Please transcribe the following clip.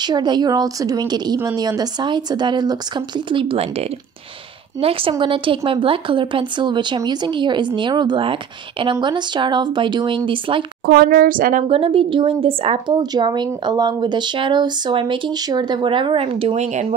Sure that you're also doing it evenly on the side so that it looks completely blended. Next, I'm going to take my black color pencil, which I'm using here is Nero Black, and I'm going to start off by doing the slight corners, and I'm going to be doing this apple drawing along with the shadows. So I'm making sure that whatever I'm doing and